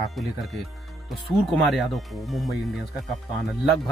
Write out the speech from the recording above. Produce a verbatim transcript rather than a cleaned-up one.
को लेकर के। तो सूर्य कुमार यादव को मुंबई इंडियंस का कप्तान लगभग।